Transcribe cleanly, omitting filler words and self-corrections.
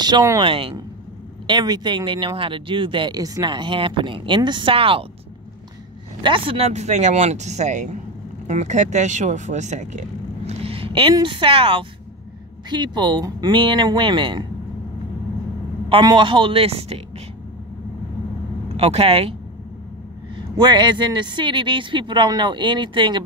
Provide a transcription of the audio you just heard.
Showing everything they know how to do that it's not happening. In the South, that's another thing I wanted to say. I'm going to cut that short for a second. In the South, people, men and women, are more holistic. Okay? Whereas in the city, these people don't know anything about